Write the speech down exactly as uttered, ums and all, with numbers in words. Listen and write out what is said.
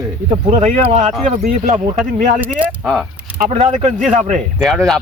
એ તો પૂરો થઈ ગયો, વાત સાચી છે, પણ બીજી પેલા મૂર્ખાજી મેં આલી છે. હા. આપણે દાદા કઈ જેસ આપણે. તે હેડો.